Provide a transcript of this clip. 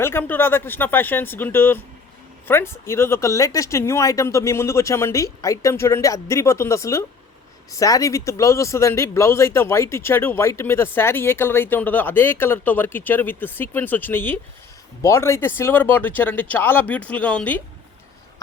Welcome to Radhakrishna Fashions, Guntur. Friends, ఈరోజు ఒక latest new ఐటమ్తో మీ ముందుకు వచ్చామండి. ఐటమ్ చూడండి, అద్దరిపోతుంది అసలు. శారీ విత్ బ్లౌజ్ వస్తుందండి. బ్లౌజ్ అయితే వైట్ ఇచ్చాడు. వైట్ మీద శారీ ఏ కలర్ అయితే ఉంటుందో అదే కలర్తో వర్క్ ఇచ్చారు. విత్ సీక్వెన్స్ వచ్చినాయి. బార్డర్ అయితే సిల్వర్ బార్డర్ ఇచ్చారండి. చాలా బ్యూటిఫుల్గా ఉంది.